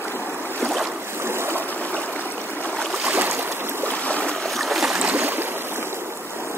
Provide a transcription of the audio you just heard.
(no speech)